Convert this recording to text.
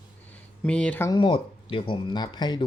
มีทั้งหมดเดี๋ยวผมนับให้ดู